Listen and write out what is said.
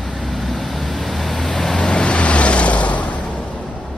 (no speech)